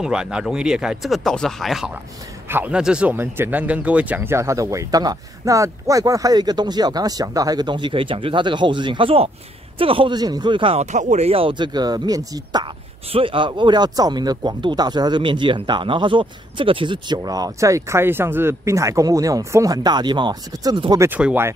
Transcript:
软啊，容易裂开，这个倒是还好啦。好，那这是我们简单跟各位讲一下它的尾灯啊。那外观还有一个东西啊，我刚刚想到还有一个东西可以讲，就是它这个后视镜。他说这个后视镜你注意看哦，它为了要这个面积大，所以为了要照明的广度大，所以它这个面积也很大。然后他说这个其实久了啊，在开像是滨海公路那种风很大的地方啊，这个真的都会被吹歪。